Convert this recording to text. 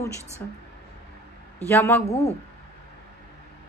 Получится. Я могу.